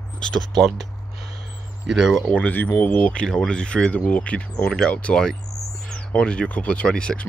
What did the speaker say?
Stuff planned. You know, I want to do more walking, I want to do further walking, I want to get up to like, I want to do a couple of 26